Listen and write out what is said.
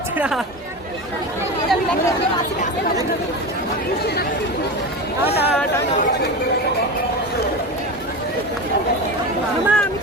না। Tata, tata.